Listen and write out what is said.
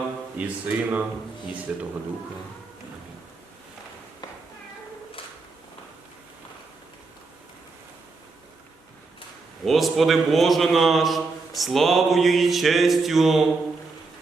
І Сина, і Святого Духа. Амінь. Господи Боже наш, славою і честю.